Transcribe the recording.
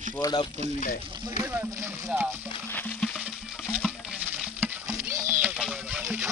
போடா புண்டை.